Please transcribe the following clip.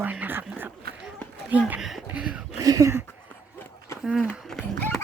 นะครับ วิ่งกัน